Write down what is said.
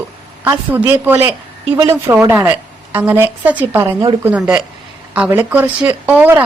ആ സുധിയെ പോലെ ഇവളും ഫ്രോഡാണ്. അങ്ങനെ സച്ചി പറഞ്ഞു കൊടുക്കുന്നുണ്ട്. അവള് കുറച്ച് ഓവർ.